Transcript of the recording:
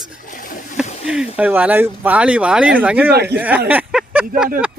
അത് വല പാളി വാളിയാണ് സംഗതി. ഇതാണ്.